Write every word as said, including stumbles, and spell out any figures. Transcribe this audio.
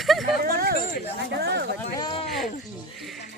มาเด้อมาเด้อ